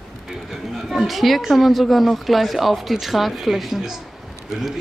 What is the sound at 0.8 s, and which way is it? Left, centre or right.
Speech, centre.